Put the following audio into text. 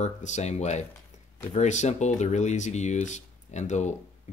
Work the same way. They're very simple, they're really easy to use, and they'll